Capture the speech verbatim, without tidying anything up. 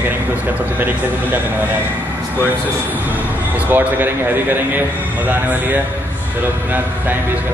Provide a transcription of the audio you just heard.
करेंगे तो उसका सबसे पहले एक्सरसाइज क्या करने वाले हैं? स्क्वाट से स्क्वाट से करेंगे, हैवी करेंगे, मज़ा आने वाली है। चलो बिना टाइम वेस्ट।